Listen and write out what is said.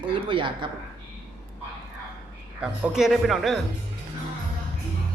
บ่อึดบ่อยากครับ ครับโอเคเด้อพี่น้องเด้อ